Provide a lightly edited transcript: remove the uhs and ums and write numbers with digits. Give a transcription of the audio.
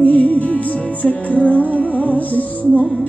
Це кради сном.